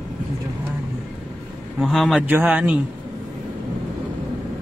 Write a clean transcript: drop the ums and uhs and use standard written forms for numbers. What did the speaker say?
Johani. Muhammad Johani.